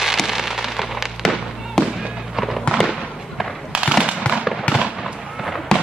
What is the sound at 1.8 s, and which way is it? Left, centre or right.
Fireworks, centre.